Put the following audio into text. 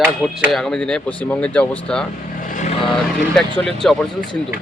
যা ঘটছে আগামী দিনে পশ্চিমবঙ্গের যা অবস্থা, থিমটা অ্যাকচুয়ালি হচ্ছে অপারেশন সিন্দুর।